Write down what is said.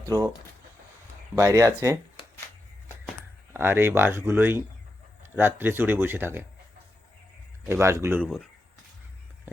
বাইরে আছে, আর এই বাঁশগুলোই রাত্রে চড়ে বসে থাকে এই বাঁশগুলোর উপর।